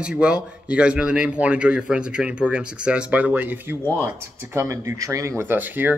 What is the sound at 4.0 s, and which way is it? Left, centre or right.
Speech, right.